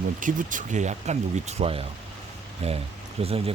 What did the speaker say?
기부 쪽에 약간 녹이 들어와요. 예. 그래서 이제.